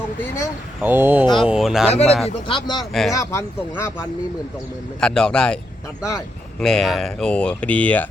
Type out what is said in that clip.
ส่งทีนึง โอ้ นาน แล้วไม่ได้ มาก บีบบังคับนะ มี5,000ส่ง5,000มีหมื่นส่งหมื่น ตัดดอกได้ ตัดได้ แน่โอ้ดีอ่ะ